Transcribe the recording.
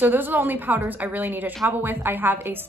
So those are the only powders I really need to travel with. I have a